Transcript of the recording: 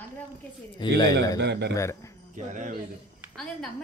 ಇಲ್ಲ ಇಲ್ಲ ಇಲ್ಲ, ಬೇರೆ. ಬೇರೆ.